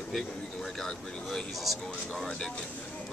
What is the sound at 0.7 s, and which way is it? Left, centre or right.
Speech, centre.